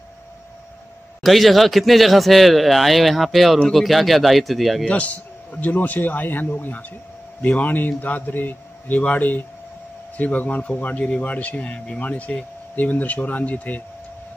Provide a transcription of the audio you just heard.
कई जगह, कितने जगह से आए यहाँ पे और उनको क्या क्या दायित्व दिया गया? 10 जिलों से आए हैं लोग यहाँ से। भिवानी, दादरी, रिवाड़ी, श्री भगवान फोगाट जी रिवाड़ी से हैं, भिवानी से देवेंद्र शोरान जी थे।